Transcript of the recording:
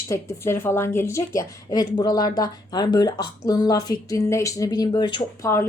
Teklifleri falan gelecek ya. Evet, buralarda yani böyle aklınla, fikrinle, işte ne bileyim böyle çok parlayan.